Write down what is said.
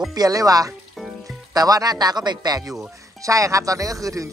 เปลี่ยนเลยว่ะ แต่ว่าหน้าตาก็แปลกๆอยู่ ใช่ครับ ตอนนี้ก็คือถึง